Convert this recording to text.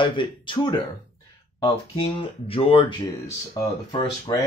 Private tutor of King George's, the first.